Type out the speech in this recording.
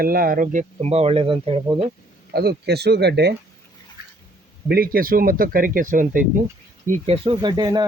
ಎಲ್ಲ ಆರೋಗ್ಯಕ್ಕೆ ತುಂಬ ಒಳ್ಳೆಯದು ಅಂತ ಹೇಳ್ಬೋದು. ಅದು ಕೆಸುಗಡ್ಡೆ, ಬಿಳಿ ಕೆಸು ಮತ್ತು ಕರಿ ಕೆಸು ಅಂತ ಐತಿ. ಈ ಕೆಸುಗಡ್ಡೆನ.